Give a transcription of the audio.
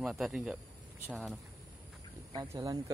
Matahari nggak bisa anu. Kita jalan ke.